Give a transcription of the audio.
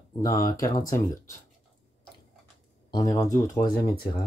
Dans 45 minutes. On est rendu au troisième étirage.